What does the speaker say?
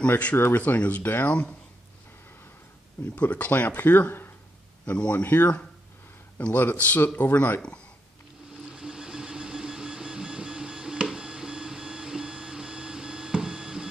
Make sure everything is down. You put a clamp here and one here and let it sit overnight.